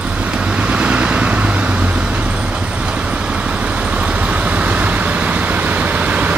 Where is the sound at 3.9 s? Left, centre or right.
Right.